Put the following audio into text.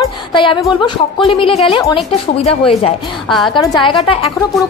তাই আমি বলবো সকলে মিলে গেলে অনেকটা সুবিধা হয়ে যায়, কারণ জায়গাটা এখনো পুরো।